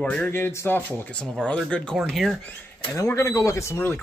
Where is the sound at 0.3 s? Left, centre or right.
Left.